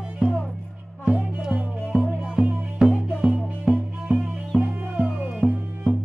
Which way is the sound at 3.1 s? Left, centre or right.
Centre.